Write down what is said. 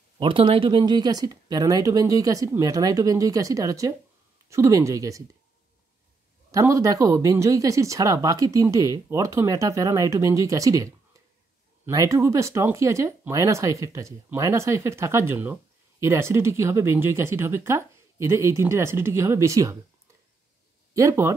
Orthonitrobenzoic acid, paranitrobenzoic acid, metanitro benzoic acid আর হচ্ছে শুধু benzoic acid. তার মধ্যে দেখো বেনজয়িক অ্যাসিড ছাড়া বাকি তিনটে অর্থ, মেটা, প্যারা নাইট্রোবেনজয়িক অ্যাসিডের নাইট্রো গ্রুপের স্ট্রং কী আছে? Minus I effect আছে। Minus I effect থাকার জন্য এর অ্যাসিডিটি কী হবে? বেনজয়িক অ্যাসিড অপেক্ষা এদের এই তিনটের অ্যাসিডিটি কী হবে? বেশি হবে। এরপর।